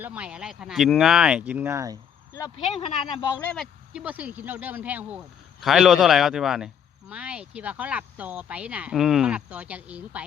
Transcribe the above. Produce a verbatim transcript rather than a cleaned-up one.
ไม้อะไรขนาด กินง่าย กินง่าย เราแพงขนาดนั้นบอกเลยว่าจิบ่ซื้อกินดอกเด้อมันแพงโหด ขายโลเท่าไหร่ครับที่บ้านนี่ ไม่ที่ว่าเขาหลับต่อไปน่ะ อืม เขาหลับต่อจากเองไป